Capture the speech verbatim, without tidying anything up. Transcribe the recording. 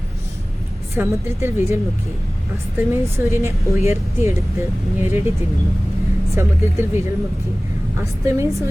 സമുദ്രത്തിൽ വിരൽ മുക്കി അസ്തമയ സൂര്യനെ ഉയർത്തിയെടുത്ത് ഞെരടി തിന്നുന്നു. സമുദ്രത്തിൽ വിരൽ മുക്കി അസ്തമയ.